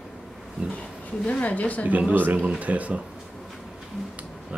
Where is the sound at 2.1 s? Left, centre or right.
Right.